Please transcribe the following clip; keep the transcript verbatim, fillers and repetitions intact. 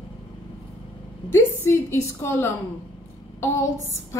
This seed is called um allspice.